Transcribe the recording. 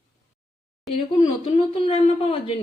এরকম নতুন নতুন রান্না পাওয়ার জন্য।